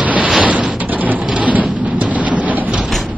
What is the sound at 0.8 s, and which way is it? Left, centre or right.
Rain, right.